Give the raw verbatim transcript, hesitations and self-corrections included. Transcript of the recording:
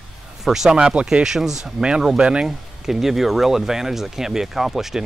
For some applications, mandrel bending can give you a real advantage that can't be accomplished in